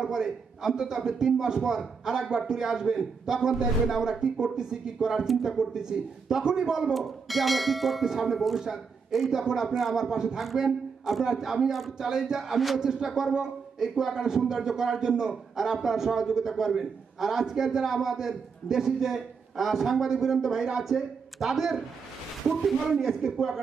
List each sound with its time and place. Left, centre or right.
0.0 s speech: centre
5.2 s a man's voice: centre
5.7 s a man's voice: centre